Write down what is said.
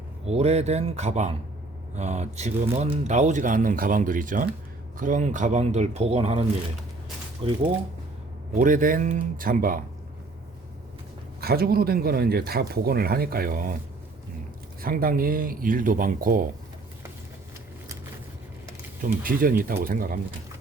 오래된 가방, 지금은 나오지가 않는 가방들이죠. 그런 가방들 복원하는 일, 그리고 오래된 잠바, 가죽으로 된 거는 이제 다 복원을 하니까요. 상당히 일도 많고 좀 비전이 있다고 생각합니다.